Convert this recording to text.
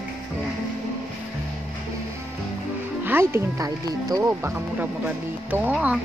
Ayan. Ay, tingin tayo dito. Baka mura-mura dito.